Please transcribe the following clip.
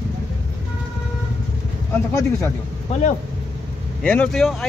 अन्त कतिको छ त्यो? हेर्नुहोस् त यो।